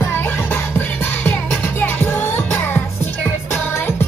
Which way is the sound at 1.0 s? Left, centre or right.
Left.